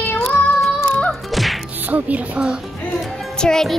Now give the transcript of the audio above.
Wow. So beautiful. It's already